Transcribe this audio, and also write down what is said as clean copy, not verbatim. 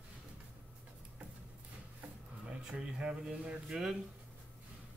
Make sure you have it in there good.